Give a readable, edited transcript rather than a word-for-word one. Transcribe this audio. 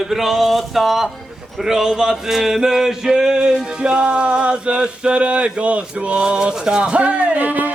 Wrota, prowadzimy zięcia ze szczerego złota. Hej!